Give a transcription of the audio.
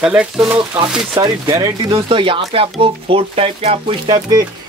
Collection और काफी सारी वैरायटी दोस्तों। यहाँ पे आपको फोर टाइप के आपको इस टाइप के।